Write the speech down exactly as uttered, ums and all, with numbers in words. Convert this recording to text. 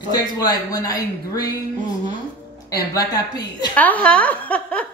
It tastes like when I eat greens mm-hmm. and black eyed peas. Uh-huh.